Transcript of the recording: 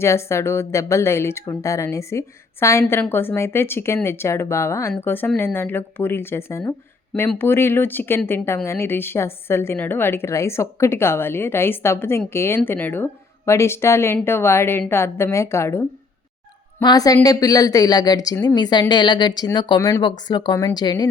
చేస్తాడు, దెబ్బలు తగిలించుకుంటారనేసి. సాయంత్రం కోసం అయితే చికెన్ తెచ్చాడు బావ, అందుకోసం నేను దాంట్లోకి పూరీలు చేశాను. మేము పూరీలు చికెన్ తింటాం కానీ రిషి అస్సలు తినడు. వాడికి రైస్ ఒక్కటి కావాలి, రైస్ తప్పితే ఇంకేం తినడు. వాడి ఇష్టాలు ఏంటో వాడేంటో అర్థమే కాడు. మా సండే పిల్లలతో ఇలా గడిచింది. మీ సండే ఎలా గడిచిందో కామెంట్ బాక్స్లో కామెంట్ చేయండి.